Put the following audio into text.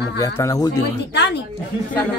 Como que ya están las últimas. Como el Titanic.